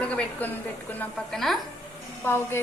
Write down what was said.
ఉడకబెట్టుకుని పెట్టుకున్నాం పక్కన. పావు.